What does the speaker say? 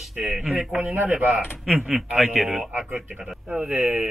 して平行になれば、開いてる。開くって形。なので、